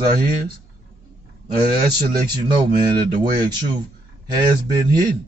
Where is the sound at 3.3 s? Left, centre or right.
Centre.